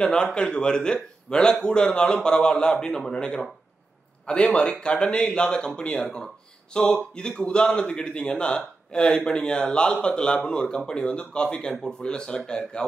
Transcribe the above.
நாட்களுக்கு வருது, விலை கூட இருந்தாலும் பரவாயில்ல அப்படின்னு நம்ம நினைக்கிறோம். அதே மாதிரி கடனே இல்லாத கம்பெனியா இருக்கணும். ஸோ இதுக்கு உதாரணத்துக்கு எடுத்தீங்கன்னா இப்போ நீங்க லால்பத் லேப்னு ஒரு கம்பெனி வந்து காஃபி can போர்ட்ஃபோலியோல select ஆயிருக்கு.